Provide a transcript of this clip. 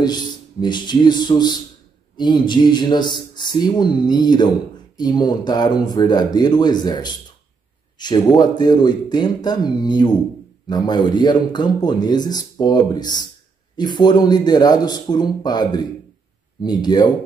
Mestiços e indígenas se uniram e montaram um verdadeiro exército. Chegou a ter 80 mil, na maioria eram camponeses pobres, e foram liderados por um padre, Miguel.